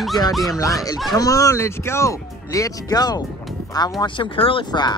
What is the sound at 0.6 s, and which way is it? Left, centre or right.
Speech, centre.